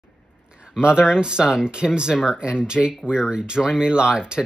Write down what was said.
Mother and son, Kim Zimmer and Jake Weary, join me live today.